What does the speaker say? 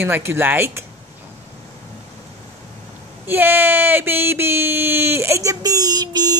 Like you like? Yay, baby! It's a baby!